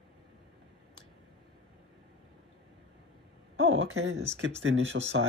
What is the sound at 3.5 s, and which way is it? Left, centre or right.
Speech, right.